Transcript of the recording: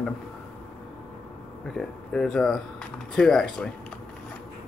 Okay, there's two actually.